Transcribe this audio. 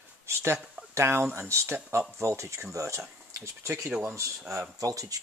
Step down and step up voltage converter. This particular one's voltage